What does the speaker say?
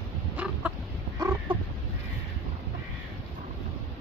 (no speech)